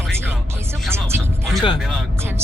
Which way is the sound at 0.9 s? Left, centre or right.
Centre.